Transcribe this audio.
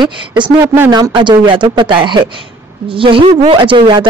इसने अपना नाम अजय यादव बताया है। यही वो अजय यादव।